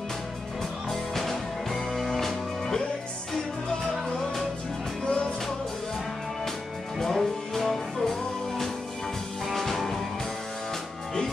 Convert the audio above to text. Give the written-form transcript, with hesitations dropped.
Beg, steal, and borrow to pick us for ya. Call me on the phone.